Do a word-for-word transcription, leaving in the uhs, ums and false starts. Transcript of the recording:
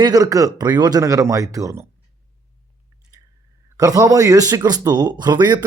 അനേകർക്ക് പ്രയോജനകരമായി തീർന്നു. കർത്താവായ യേശു ക്രിസ്തു ഹൃദയത്തിൽ.